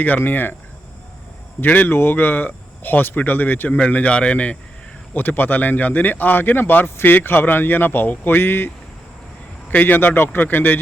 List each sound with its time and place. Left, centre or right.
0.0 s speech: left
1.6 s a man's voice: left
5.1 s speech: left